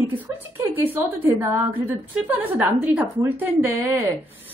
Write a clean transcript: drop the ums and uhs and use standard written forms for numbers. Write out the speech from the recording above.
이렇게 솔직하게 써도 되나? 그래도 출판에서 남들이 다 볼 텐데.